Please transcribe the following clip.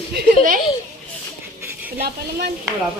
Hindi. Wala pa naman. Wala pa.